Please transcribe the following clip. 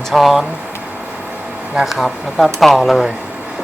ช้อน นะครับ แล้วก็ต่อเลย